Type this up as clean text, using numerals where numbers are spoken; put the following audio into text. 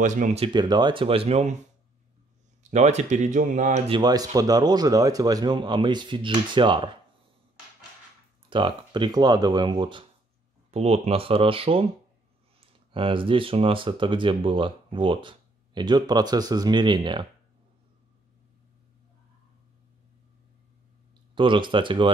Возьмем теперь, давайте перейдем на девайс подороже, давайте возьмем Amazfit GTR. Так, прикладываем вот плотно, хорошо. Здесь у нас это где было? Вот. Идет процесс измерения. Тоже, кстати говоря,